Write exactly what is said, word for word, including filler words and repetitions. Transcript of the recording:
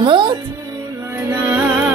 באמת?